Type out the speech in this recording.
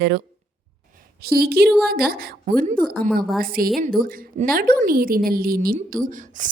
ಹೀಗಿರುವಾಗ ಒಂದು ಅಮಾವಾಸ್ಯೆಯಂದು ನಡು ನೀರಿನಲ್ಲಿ ನಿಂತು.